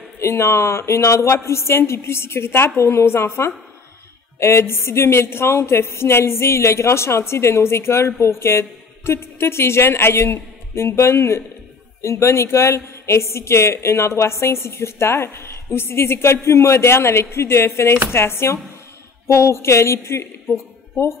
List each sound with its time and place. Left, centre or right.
0.2 s a woman's voice: left